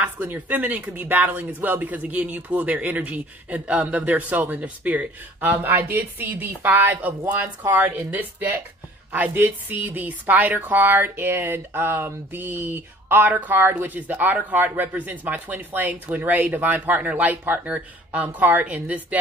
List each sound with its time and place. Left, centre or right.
0.0 s speech: right